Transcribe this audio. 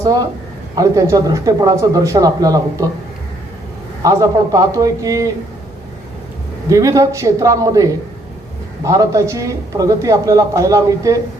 आणि त्यांच्या द्रष्टेपणाचं दर्शन आपल्याला होतं. आज आपण पाहतोय की विविध क्षेत्रांमध्ये भारताची प्रगती आपल्याला पाहायला मिळते.